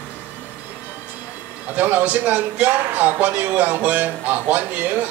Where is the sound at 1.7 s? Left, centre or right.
Right.